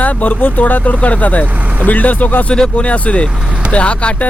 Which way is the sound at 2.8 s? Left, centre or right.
Left.